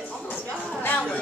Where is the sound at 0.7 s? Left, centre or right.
Left.